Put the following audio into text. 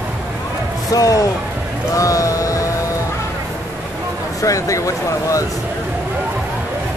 So, I'm trying to think of which one it was.